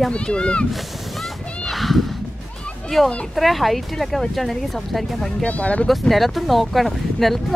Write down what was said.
പറ്റുള്ളൂ. അയ്യോ, ഇത്ര ഹൈറ്റിലൊക്കെ വെച്ചാണ് എനിക്ക് സംസാരിക്കാൻ ഭയങ്കര പാടാണ്. Because നിലത്ത് നോക്കണം, നിലത്ത്.